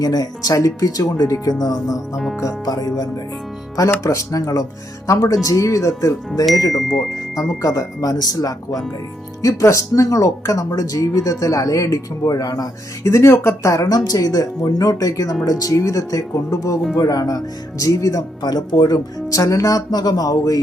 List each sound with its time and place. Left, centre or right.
0.0 s speech: left
6.7 s speech: centre
7.3 s speech: left
13.1 s speech: left
13.8 s speech: left